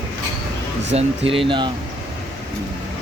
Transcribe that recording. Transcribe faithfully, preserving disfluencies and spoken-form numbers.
Xanthilina.